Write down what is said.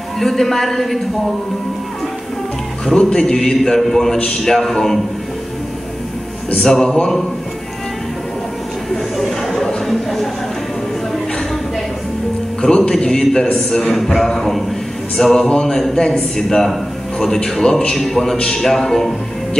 Люди мерли від голоду. Крутить вітер понад шляхом за вагон. Крутить вітер сивим прахом, за вагони день сіда, ходить хлопчик понад шляхом.